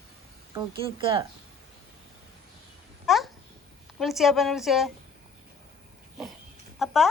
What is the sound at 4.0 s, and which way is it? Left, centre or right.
Speech, centre.